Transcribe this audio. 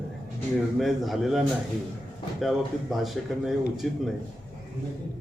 निर्णय झालेला नाही, त्या बाबतीत भाष्य करणं हे उचित नाही.